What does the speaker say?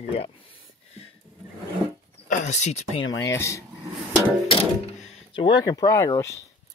Figure out. Oh, the seat's a pain in my ass. It's a work in progress.